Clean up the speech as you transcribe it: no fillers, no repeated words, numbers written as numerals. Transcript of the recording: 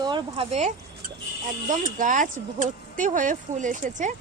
সুন্দরভাবে একদম গাছ ভর্তি হয়ে ফুল এসেছে।